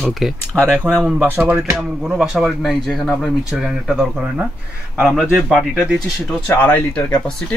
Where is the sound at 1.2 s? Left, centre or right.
Right.